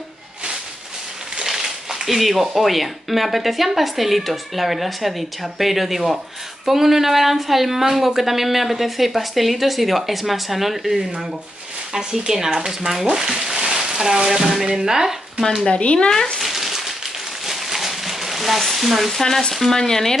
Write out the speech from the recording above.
Y digo, oye, me apetecían pastelitos, la verdad sea dicha, pero digo, pongo en una balanza el mango que también me apetece y pastelitos y digo, es más sano el mango. Así que nada, pues mango para ahora para merendar, mandarinas, las manzanas mañaneras.